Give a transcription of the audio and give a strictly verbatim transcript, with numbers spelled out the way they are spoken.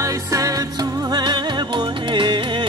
势做袂。